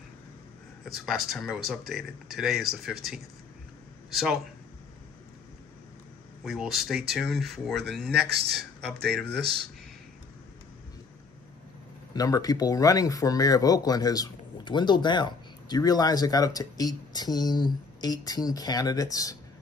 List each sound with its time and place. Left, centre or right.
1.0 s speech: centre
6.4 s speech: centre
8.1 s speech: right
12.1 s speech: centre